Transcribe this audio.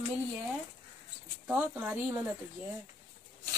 मिली है तो तुम्हारी मदद हुई है।